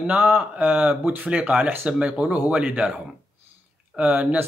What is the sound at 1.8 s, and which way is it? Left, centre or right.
Speech, right.